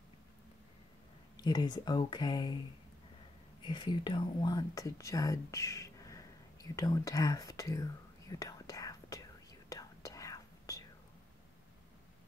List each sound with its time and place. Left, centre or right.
1.3 s speech: centre
3.6 s whispering: centre